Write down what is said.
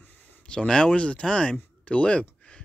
So now is the time to live.